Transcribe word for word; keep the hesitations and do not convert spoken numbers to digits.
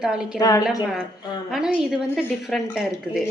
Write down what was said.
தாளிக்கிறோம்லம்மா. ஆனா இது வந்து டிஃப்ரெண்ட்டாக இருக்குது.